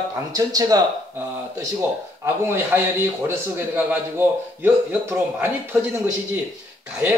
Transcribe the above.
방천체가 뜻이고 아궁의 하열이 고래 속에 들어가가지고 옆으로 많이 퍼지는 것이지 가해.